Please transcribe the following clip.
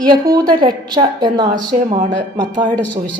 യഹൂദ രക്ഷ എന്ന ആശയമാണ് മത്തായിയുടെ സുവിശേഷം.